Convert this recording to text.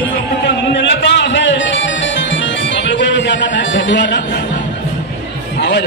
बनने लगा है। सब लोगों को क्या कहना है? भगवान आवाज।